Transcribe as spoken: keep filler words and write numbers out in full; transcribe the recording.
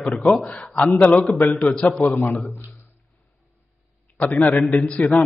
இருக்கோ அந்த அளவுக்கு பெல்ட் வச்சா போதுமானது. பார்த்தீங்கன்னா ரெண்டு இன்ச்சு தான்.